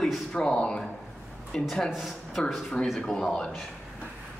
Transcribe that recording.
Strong, intense thirst for musical knowledge.